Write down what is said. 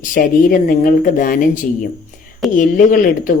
ശരീരം നിങ്ങൾക്ക് ദാനം ചെയ്യും. എല്ലുകൾ എടുത്തു.